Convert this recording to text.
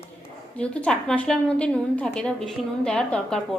যেহেতু চাট মশলার মধ্যে নুন থাকে, তাও বেশি নুন দেওয়ার দরকার পড়বে।